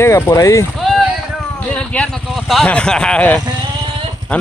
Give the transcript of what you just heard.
Llega por ahí. Mira el yerno cómo está.